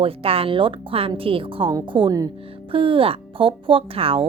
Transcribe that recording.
ยการลดความถี่ของคุณเพื่อพบพวกเขา